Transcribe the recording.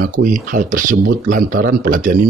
Mengakui hal tersebut lantaran pelatihan ini.